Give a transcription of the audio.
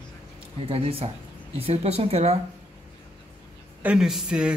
Regardez ça. Et cette personne qu'elle a, elle ne sait.